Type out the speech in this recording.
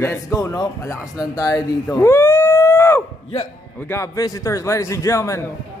Let's go, no? Palakas lang tayo dito. Woo! Yeah. We got visitors, ladies and gentlemen.